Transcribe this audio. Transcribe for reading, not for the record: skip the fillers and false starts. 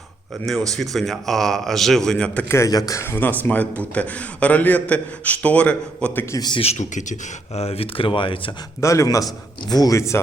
Не освітлення, а живлення таке, як в нас мають бути ролети, штори, отакі всі штуки відкриваються. Далі в нас вулиця.